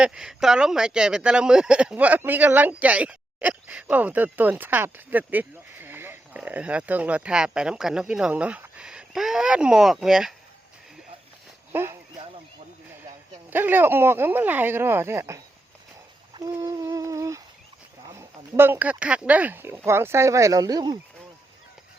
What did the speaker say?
ต่อลมหายใจไปแต่ละมื้อ ว่ามีกำลังใจ ว่าตัวต้นชาติจะติ เออ หาทงรอท่าไปนำกันเนาะพี่น้องเนาะ ป๊าด หมอกแหม จักแล้วหมอกมันหลายกะด้อแท้ เบิ่งคักๆ เด้อ ของใส่ไว้เราลืม